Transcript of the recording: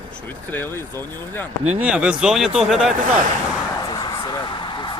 Що відкрили і зовні оглянули. Ні, ви ззовні то оглядаєте зараз. Це вже всередині.